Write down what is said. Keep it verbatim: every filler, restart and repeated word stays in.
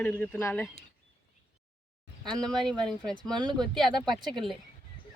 இருக்கிறதுனால. அந்த மாதிரி பாருங்க ஃப்ரெண்ட்ஸ், மண்ணு கொத்தி அதான் பச்சை கல்.